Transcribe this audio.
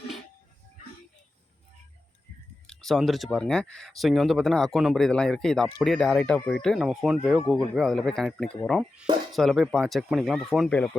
So வந்துருச்சு பாருங்கள். So இங்கே வந்து பார்த்தீங்கன்னா அக்கௌண்ட் நம்பர் இதெல்லாம் இருக்குது. இது அப்படியே டேரெக்டாக போயிட்டு நம்ம ஃபோன்பேயோ கூகுள் பேயோ அதில் போய் கனெக்ட் பண்ணிக்க போகிறோம். ஸோ அதில் போய் செக் பண்ணிக்கலாம். இப்போ ஃபோன்பேயில்.